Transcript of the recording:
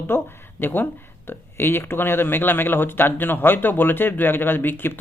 দেখুন তো এই একটুখানি হয়তো মেঘলা মেঘলা হচ্ছে, তার জন্য হয়তো বলেছে দু এক জায়গায় বিক্ষিপ্ত।